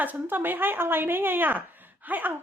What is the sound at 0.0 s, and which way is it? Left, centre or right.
Speech, right.